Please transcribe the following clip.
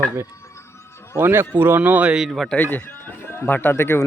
হবে। অনেক পুরনো এই ভাটা, এই যে ভাটা থেকে।